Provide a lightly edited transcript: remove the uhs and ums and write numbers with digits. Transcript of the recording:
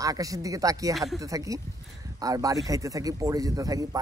আকাশের দিকে তাকিয়ে হাঁটতে থাকি আর বাড়ি খাইতে থাকি, পড়ে যেতে থাকি।